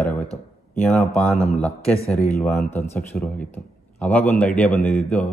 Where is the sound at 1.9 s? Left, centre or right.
Centre.